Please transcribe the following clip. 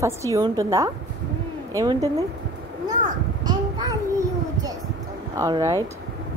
First you ఉంటుందా? ఏముంటుంది? No, వెనకాల యూ చేస్తాం. All right.